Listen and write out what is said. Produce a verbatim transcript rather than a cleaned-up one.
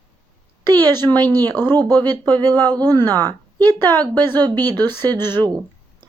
Теж мені, грубо відповіла Луна, і так без обіду сиджу.